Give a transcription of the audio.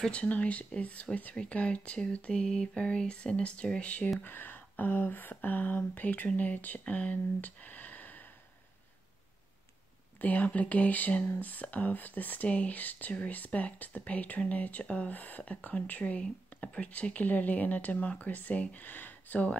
For tonight is with regard to the very sinister issue of patronage and the obligations of the state to respect the patronage of a country, particularly in a democracy. So